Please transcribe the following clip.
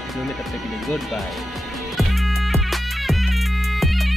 Video में, तब तक के लिए गुड बाय।